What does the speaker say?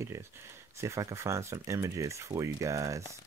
See if I can find some images for you guys.